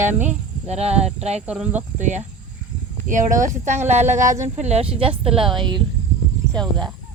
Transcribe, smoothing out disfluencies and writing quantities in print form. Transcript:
आम्ही जरा ट्राय करून बघतो या. एवढ्या वर्षी चांगला आलं का अजून पुढल्या वर्षी जास्त लावा येईल शेवगा.